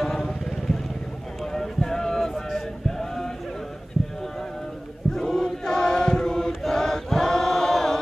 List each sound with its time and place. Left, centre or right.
0.0 s vehicle: centre
1.4 s chant: centre
5.1 s chant: centre
6.6 s choir: centre